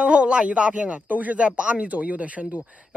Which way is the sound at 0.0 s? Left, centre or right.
Right.